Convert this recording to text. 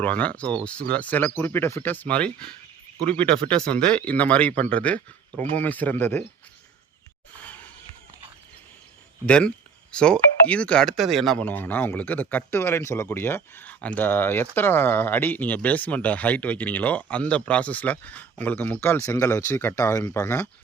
வருவாங்க. ஸோ சில குறிப்பிட்ட ஃபிட்டர்ஸ் மாதிரி குறிப்பிட்ட ஃபிட்டர்ஸ் வந்து இந்த மாதிரி பண்ணுறது ரொம்பவுமே சிறந்தது. தென் ஸோ இதுக்கு அடுத்தது என்ன பண்ணுவாங்கன்னா, உங்களுக்கு இந்த கட்டு வேலைன்னு சொல்லக்கூடிய அந்த எத்தனை அடி நீங்கள் பேஸ்மெண்ட்டை ஹைட் வைக்கிறீங்களோ அந்த ப்ராசஸில் உங்களுக்கு முக்கால் செங்கலை வச்சு கட்ட ஆரம்பிப்பாங்க.